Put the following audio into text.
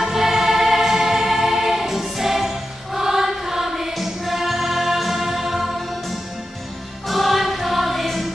Set on common ground, on common.